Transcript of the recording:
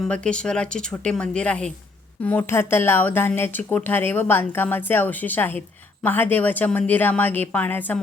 त्र्यंबकेश्वराचे छोटे मंदिर आहे. मोठा तलाव, धान्याची कोठारे व बांधकामाचे अवशेष आहेत. महादेवाच्या मंदिरामागे पाण्याचा.